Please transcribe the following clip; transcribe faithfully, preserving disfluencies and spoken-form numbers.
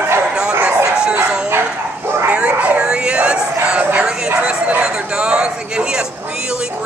For a dog that's six years old, very curious, uh, very interested in other dogs. Again, he has really great.